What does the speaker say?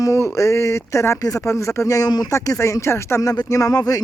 mu terapię, zapewniają mu takie zajęcia, że tam nawet nie ma mowy.